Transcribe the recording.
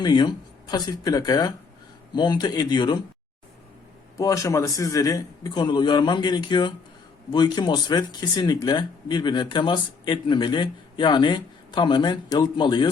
Alüminyum pasif plakaya monte ediyorum. Bu aşamada sizleri bir konuda uyarmam gerekiyor. Bu iki MOSFET kesinlikle birbirine temas etmemeli. Yani tamamen yalıtmalıyız.